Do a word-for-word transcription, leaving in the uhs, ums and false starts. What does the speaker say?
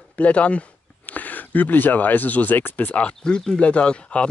Blättern. Üblicherweise so sechs bis acht Blütenblätter haben.